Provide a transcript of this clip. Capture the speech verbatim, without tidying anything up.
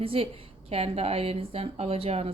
Kendi ailenizden alacağınız.